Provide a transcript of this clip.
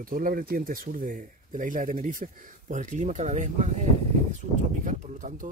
Sobre todo en la vertiente sur de la isla de Tenerife, pues el clima cada vez más es subtropical, por lo tanto.